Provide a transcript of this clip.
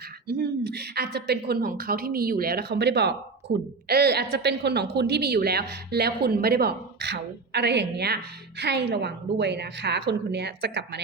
ค่ะอาจจะเป็นคนของเขาที่มีอยู่แล้วแล้วเขาไม่ได้บอกคุณ เออ อาจจะเป็นคนของคุณที่มีอยู่แล้ว แล้วคุณไม่ได้บอกเขาอะไรอย่างเงี้ย ให้ระวังด้วยนะคะ คนคนนี้จะกลับมา